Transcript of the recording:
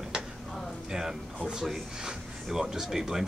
And hopefully it won't just be blame.